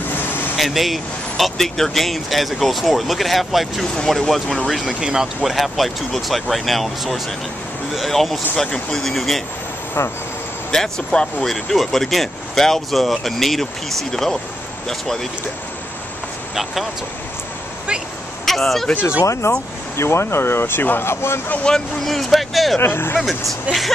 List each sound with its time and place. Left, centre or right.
0.6 s speech: centre
5.0 s speech: centre
10.0 s speech: left
10.7 s speech: centre
18.4 s speech: centre
19.2 s speech: left
20.0 s speech: left
21.6 s speech: centre
22.1 s speech: centre
22.8 s speech: left
23.2 s speech: centre